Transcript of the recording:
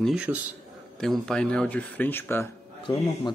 Nichos. Tem um painel de frente para cama, uma